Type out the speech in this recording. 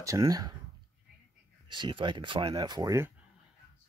See if I can find that for you.